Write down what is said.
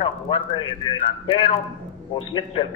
A jugar de delantero, o si es el